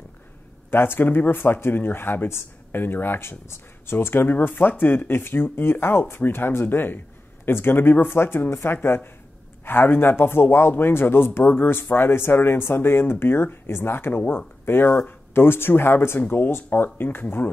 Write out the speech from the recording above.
That's going to be reflected in your habits and in your actions. So it's going to be reflected if you eat out 3 times a day. It's going to be reflected in the fact that having that Buffalo Wild Wings or those burgers Friday, Saturday, and Sunday and the beer is not going to work. Those two habits and goals are incongruent.